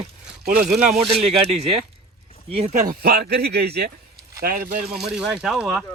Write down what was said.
ઓલો જૂના મોડેલની ગાડી છે, એ અત્યારે પાર કરી ગઈ છે. ટાયર બાયરમાં મરી વાય આવવા.